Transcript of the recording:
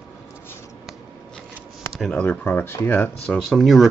in other products yet. So some new